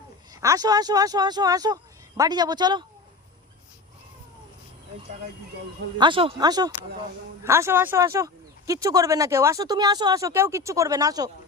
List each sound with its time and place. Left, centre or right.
0.4 s speech: centre
6.0 s speech: right